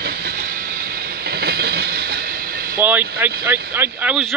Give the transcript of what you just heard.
Well, I was